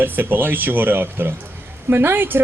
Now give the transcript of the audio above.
Серце палаючого реактора. Минають.